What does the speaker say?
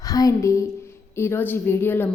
Hi అండి, ఈరోజు ఈ వీడియోలో.